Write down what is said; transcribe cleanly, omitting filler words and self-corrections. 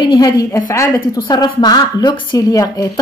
بين هذه الأفعال التي تصرف مع l'auxiliaire être.